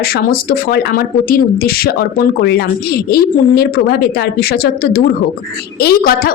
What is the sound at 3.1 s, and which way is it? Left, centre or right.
A woman's voice, left.